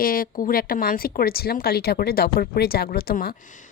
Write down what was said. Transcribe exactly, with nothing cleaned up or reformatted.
কুহুর একটা মানসিক করেছিলাম কালী ঠাকুরের, দফরপুরে জাগ্রত মা।